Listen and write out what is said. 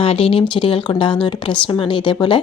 Adenium ചെടികൾക്കുണ്ടാകുന്ന ഒരു പ്രശ്നമാണ് ഇതേപോലെ.